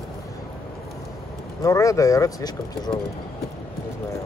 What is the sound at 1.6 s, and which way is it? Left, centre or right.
Speech, centre.